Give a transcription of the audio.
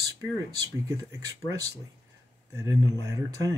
Spirit speaketh expressly, that in the latter